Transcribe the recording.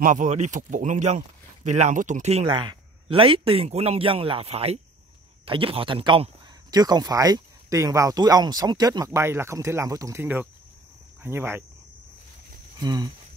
Mà vừa đi phục vụ nông dân. Vì làm với Thuận Thiên là lấy tiền của nông dân là phải giúp họ thành công, chứ không phải tiền vào túi ông sống chết mặc bay là không thể làm với Thuận Thiên được. Như vậy.